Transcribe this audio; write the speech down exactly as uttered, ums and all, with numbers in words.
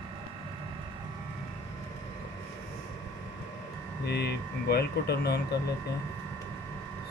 ये मोबाइल को turn on कर लेते हैं।